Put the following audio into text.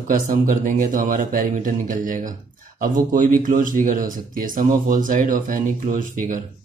का सम कर देंगे तो हमारा पेरीमीटर निकल जाएगा। अब वो कोई भी क्लोज फिगर हो सकती है, sum of all side of any close figure.